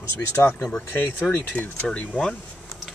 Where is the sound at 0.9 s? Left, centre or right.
Left.